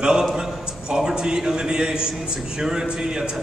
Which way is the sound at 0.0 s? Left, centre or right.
Centre.